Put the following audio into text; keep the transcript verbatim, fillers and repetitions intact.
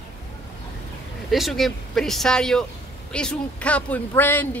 Es un empresario, es un capo en branding.